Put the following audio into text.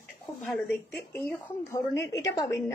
খুব ভালো দেখতে। এইরকম ধরনের এটা পাবেন না।